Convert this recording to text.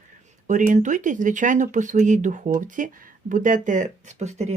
Орієнтуйтесь, звичайно, по своїй духовці, будете спостерігати.